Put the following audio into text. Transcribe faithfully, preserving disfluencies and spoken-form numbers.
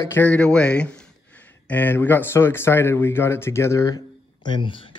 Got carried away and we got so excited we got it together and